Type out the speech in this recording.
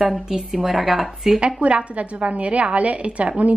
Tantissimo ragazzi. È curato da Giovanni Reale e c'è un